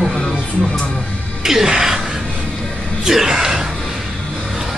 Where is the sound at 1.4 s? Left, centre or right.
Centre.